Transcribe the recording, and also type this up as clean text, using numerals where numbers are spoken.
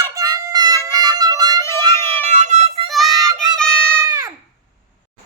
സ്വാഗതം.